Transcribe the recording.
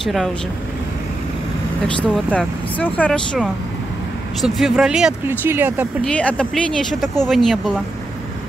Вчера уже. Так что вот так. Все хорошо. Чтоб в феврале отключили отопление, еще такого не было.